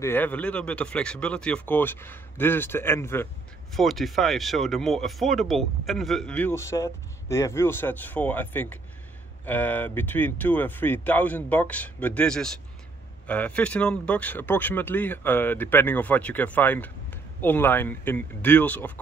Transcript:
They have a little bit of flexibility, of course. This is the Enve 45, so the more affordable Enve wheel set. They have wheel sets for, I think, between 2,000 and 3,000 bucks, but this is 1,500 bucks approximately, depending on what you can find online in deals, of